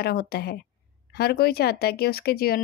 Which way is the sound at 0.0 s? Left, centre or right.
Left.